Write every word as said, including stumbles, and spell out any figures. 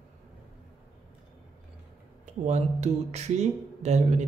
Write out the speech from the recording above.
One, two, three. Then we need